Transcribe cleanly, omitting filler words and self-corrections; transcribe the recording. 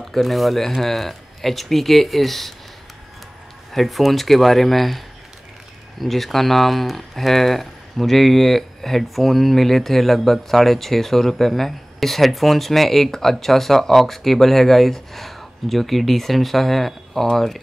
करने वाले हैं HP के इस हेडफोन्स के बारे में, जिसका नाम है, मुझे ये हेडफोन मिले थे लगभग 650 रुपये में। इस हेडफोन्स में एक अच्छा सा ऑक्स केबल है गाइस, जो कि डिसेंट सा है, और।